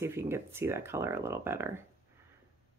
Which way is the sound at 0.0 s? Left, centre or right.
Centre.